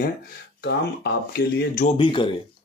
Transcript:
हैं। काम आपके लिए जो भी करे।